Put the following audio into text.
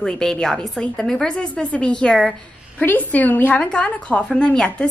Baby, obviously. The movers are supposed to be here pretty soon. We haven't gotten a call from them yet this